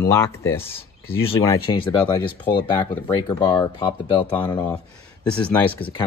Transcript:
Lock this, because usually when I change the belt, I just pull it back with a breaker bar, pop the belt on and off. This is nice because it kind